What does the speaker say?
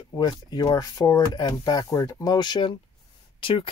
with your forward and backward motion. Two